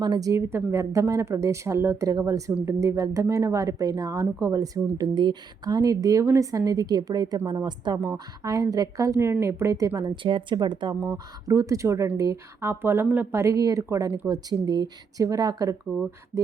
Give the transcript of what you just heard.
మన జీవితం వ్యర్థమైన ప్రదేశాల్లో తిరగవలసి ఉంటుంది, వ్యర్థమైన వారిపైన ఆనుకోవలసి ఉంటుంది. కానీ దేవుని సన్నిధికి ఎప్పుడైతే మనం వస్తామో, ఆయన రెక్కల నీడని ఎప్పుడైతే మనం చేర్చబడతామో, రూతు చూడండి, ఆ పొలంలో పరిగె ఏరుకోవడానికి వచ్చింది. చివరాఖరుకు.